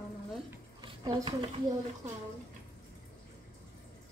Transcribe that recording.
That was from EO the Clown.